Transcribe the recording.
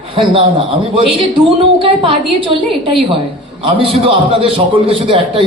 না না, আমি বলছি এই যে দু নৌকায় পা দিয়ে চললে এটাই হয়। আমি শুধু আপনাদের সকলকে শুধু একটাই।